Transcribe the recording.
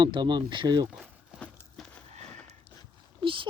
Tamam, bir şey yok. Bir şey.